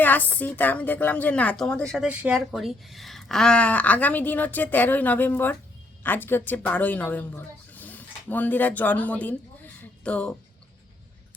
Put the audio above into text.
আসছি, তা আমি দেখলাম যে না, তোমাদের সাথে শেয়ার করি। আগামী দিন হচ্ছে 13ই নভেম্বর, আজকে হচ্ছে 12ই নভেম্বর, মন্দিরার জন্মদিন। তো।